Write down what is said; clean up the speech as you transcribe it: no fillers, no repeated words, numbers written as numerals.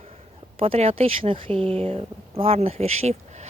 Патріотичних і гарних віршів.